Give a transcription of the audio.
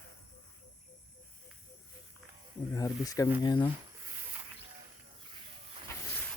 Mag-harvest kami ngayon, no?